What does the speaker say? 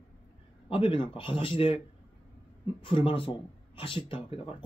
アベベなんか裸足でフルマラソン走ったわけだから。